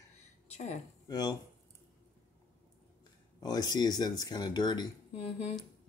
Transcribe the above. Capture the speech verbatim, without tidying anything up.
True. Well, all I see is that it's kind of dirty. Mm-hmm.